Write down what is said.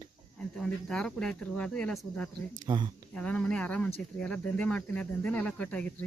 ಅಂತ ಒಂದಿಟ್ಟು ದಾರ ಕುಡಿ ಆಯ್ತು, ಅದು ಎಲ್ಲ ಸುದ್ದಾತ್ರಿ. ಎಲ್ಲ ನಮ್ಮ ಮನೆ ಆರಾಮ್ ಅನ್ಸೈತ್ರಿ. ಎಲ್ಲ ದಂಧೆ ಮಾಡ್ತೀನಿ, ಆ ದಂಧೆನೂ ಎಲ್ಲ ಕಟ್ಟಾಗೈತ್ರಿ.